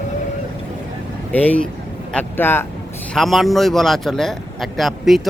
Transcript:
এই একটা সামান্যই বলা চলে একটা।